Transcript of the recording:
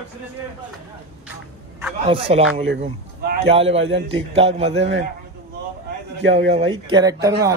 अस्सलाम वालेकुम, क्या हाल है भाईजान? ठीक ठाक, मज़े में? क्या हो गया भाई, कैरेक्टर में?